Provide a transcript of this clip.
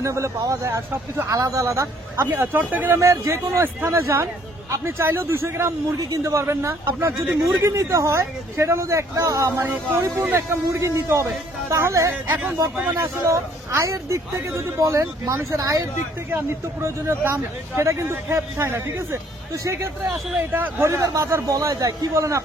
বলে পাওয়া যায়, আর সবকিছু আলাদা আলাদা। আপনি চট্টগ্রামের যে কোনো স্থানে যান, আপনি চাইলেও 200 গ্রাম মুরগি কিনতে পারবেন না। আপনার যদি মুরগি নিতে হয়, সেটা হলো যে একটা মানে পরিপূর্ণ একটা মুরগি নিতে হবে। তাহলে এখন বর্তমানে আসলে আয়ের দিক থেকে যদি বলেন, মানুষের আয়ের দিক থেকে আর নিত্য প্রয়োজনীয় দাম, সেটা কিন্তু খেপ খায় না, ঠিক আছে? তো সেক্ষেত্রে আসলে এটা গরিবের বাজার বলা যায়, কি বলেন আপনি?